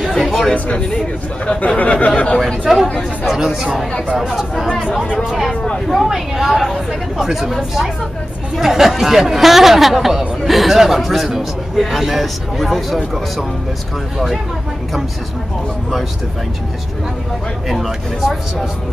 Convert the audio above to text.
Future of renewable energy. There's another song about prisms. Yeah, I forgot about that one. It's about prisms, and we've also got a song that's kind of like encompasses most of ancient history in like, and it's sort of.